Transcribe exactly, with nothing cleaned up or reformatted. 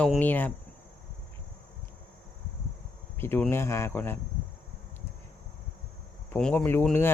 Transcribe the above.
ตรงนี้นะครับ พี่ดูเนื้อหาก่อนนะครับ ผมก็ไม่รู้เนื้อ